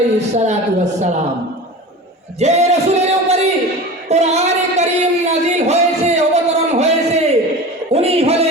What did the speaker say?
সালাতু ওয়াসসালাম। যে রসুলের উপরে কোরআনে কারীম নাজিল হয়েছে, অবতরণ হয়েছে, উনি হলেন।